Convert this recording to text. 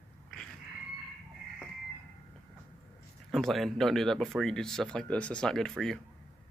I'm playing. Don't do that before you do stuff like this. It's not good for you.